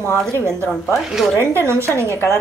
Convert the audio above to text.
மாதிரி வெந்துடும். இப்போ இது ஒரு 2 நிமிஷம் நீங்கள் கலர்.